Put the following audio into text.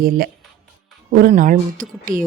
இல்லை. ஒரு நாள் முத்துக்குட்டியை